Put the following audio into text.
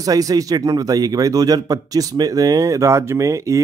सही सही स्टेटमेंट बताइए कि भाई 2025 में राज्य में